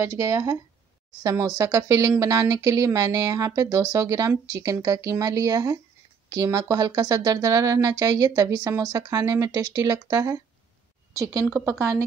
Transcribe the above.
बज गया है। समोसा का फिलिंग बनाने के लिए मैंने यहाँ पे 200 ग्राम चिकन का कीमा लिया है। कीमा को हल्का सा दरदरा रहना चाहिए, तभी समोसा खाने में टेस्टी लगता है। चिकन को पकाने।